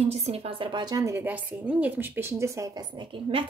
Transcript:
1-ci sinif Azərbaycan dili dərsliyinin 75-ci səhifəsindəki mətn.